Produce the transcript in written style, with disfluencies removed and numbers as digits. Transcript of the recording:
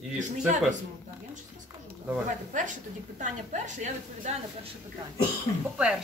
Ж не І це перше. я візьму, так, я вам щось розкажу. Давайте. Давайте перше, тоді питання перше, я відповідаю на перше питання. По-перше,